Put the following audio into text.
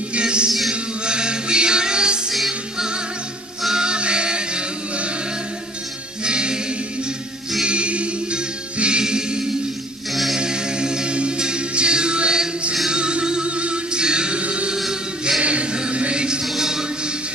Guess you heard we are a simple four-letter word. A, B, B, A. Two and two together make four.